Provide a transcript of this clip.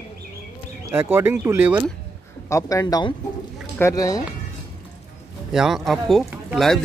According to level up and down कर रहे हैं। यहाँ आपको लाइव।